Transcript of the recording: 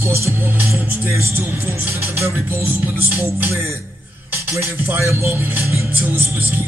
Scorched up on the folks there, still frozen in the very poses when the smoke cleared. Raining fire, barbecue meat till it's whiskey.